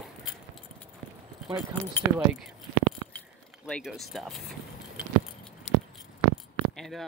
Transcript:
When it comes to, like, Lego stuff. And,